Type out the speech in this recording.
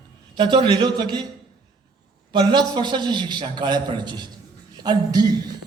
त्याच्यावर लिहिलं होतं की 50 वर्षाची शिक्षा काळ्या पाण्याची आणि डी.